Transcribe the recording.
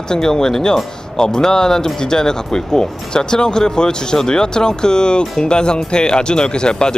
같은 경우에는요, 무난한 좀 디자인을 갖고 있고, 자, 트렁크를 보여주셔도요, 트렁크 공간 상태 아주 넓게 잘 빠져.